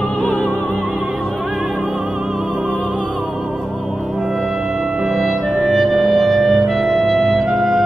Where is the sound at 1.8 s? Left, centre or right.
Right.